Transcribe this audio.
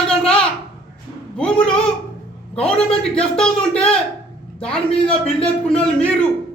భూములు government guest house ఉంటే దాని మీద బిల్లు ఎత్తుకున్న వాళ్ళు మీరు.